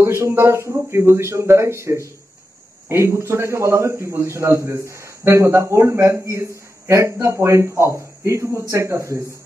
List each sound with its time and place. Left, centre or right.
0.0 s a man's voice: right